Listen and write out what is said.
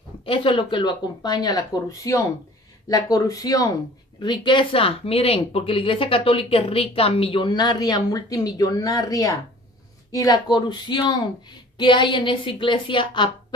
Eso es lo que lo acompaña, la corrupción. La corrupción, riqueza, miren, porque la Iglesia Católica es rica, millonaria, multimillonaria. Y la corrupción que hay en esa iglesia.